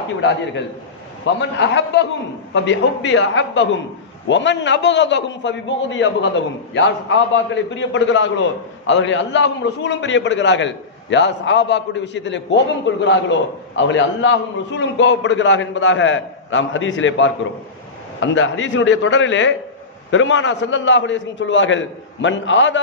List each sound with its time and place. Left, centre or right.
1.2 s a man's voice: left